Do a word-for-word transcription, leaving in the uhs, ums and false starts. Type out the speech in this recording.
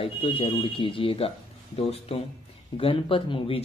तो ज़रूर कीजिएगा। दोस्तों, गणपत मूवी।